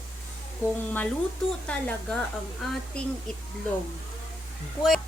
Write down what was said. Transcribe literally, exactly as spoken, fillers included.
Kung maluto talaga ang ating itlog. Pwede.